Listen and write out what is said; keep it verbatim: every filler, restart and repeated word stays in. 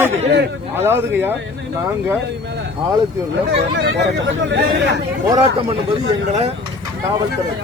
அதாவதுங்கய்யா, நாங்க ஆலத்தூர்ல போராட்டம் பண்ணோம். போராட்டம் பண்ணும்போது எங்களை காவல்துறை.